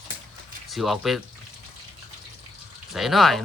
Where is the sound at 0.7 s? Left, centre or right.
Centre.